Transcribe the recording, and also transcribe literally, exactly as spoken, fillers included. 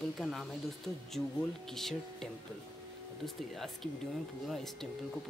Temple का नाम है दोस्तों जुगल किशोर टेम्पल। और दोस्तों आज की वीडियो में पूरा इस टेम्पल को।